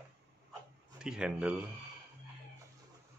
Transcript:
Di handle.